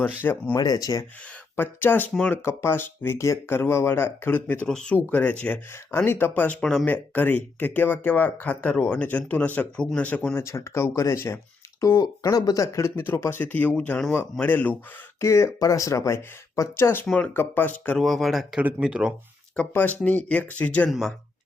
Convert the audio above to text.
વર્ષે મળે છે. 50 મણ કપાસ વીઘે કરવાવાળા ખેડૂત મિત્રો શું કરે છે, આની તપાસ પણ અમે કરી કે કેવા કેવા ખાતરો અને જંતુનાશક ફૂગનાશકોના છંટકાવ કરે છે. તો ઘણા બધા ખેડૂત મિત્રો પાસેથી એવું જાણવા મળેલું કે પરાશરાભાઈ, 50 મણ કપાસ કરવાવાળા ખેડૂત મિત્રો કપાસની એક સિઝનમાં